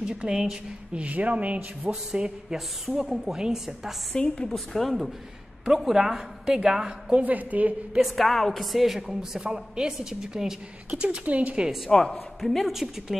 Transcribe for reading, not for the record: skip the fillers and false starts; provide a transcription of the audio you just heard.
De cliente e geralmente você e a sua concorrência está sempre buscando procurar, pegar, converter, pescar, o que seja, como você fala, esse tipo de cliente. Que tipo de cliente que é esse? Ó, primeiro tipo de cliente.